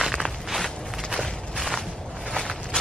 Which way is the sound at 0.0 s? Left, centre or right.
Centre.